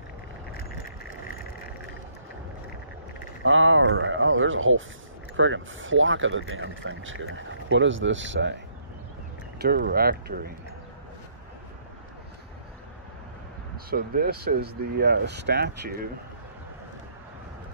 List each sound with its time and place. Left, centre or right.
3.4 s speech: right
9.6 s speech: right
13.8 s speech: right